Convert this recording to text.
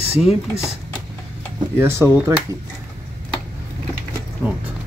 Simples. E essa outra aqui. Pronto.